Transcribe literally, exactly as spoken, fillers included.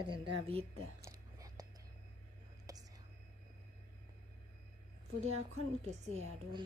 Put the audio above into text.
Den der hvite. Jeg vet ikke. Jeg vil ikke se. Fordi jeg kan ikke se dårlig.